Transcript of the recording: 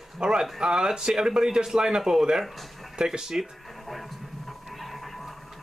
All right, let's see. Everybody just line up over there. Take a seat.